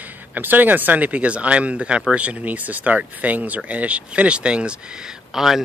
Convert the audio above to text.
I'm starting on Sunday because I'm the kind of person who needs to start things or finish things on